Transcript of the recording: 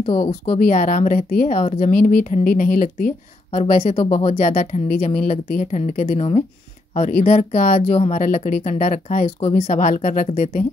तो उसको भी आराम रहती है और ज़मीन भी ठंडी नहीं लगती है। और वैसे तो बहुत ज़्यादा ठंडी ज़मीन लगती है ठंड के दिनों में। और इधर का जो हमारा लकड़ी कंडा रखा है इसको भी संभाल कर रख देते हैं।